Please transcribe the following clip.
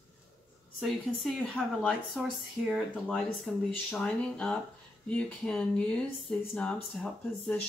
So you can see you have a light source here. The light is going to be shining up. You can use these knobs to help position.